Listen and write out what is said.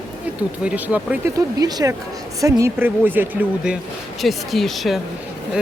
І тут вирішила пройти. Тут більше як самі привозять люди частіше.